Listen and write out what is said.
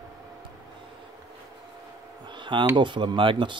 A handle for the magnet.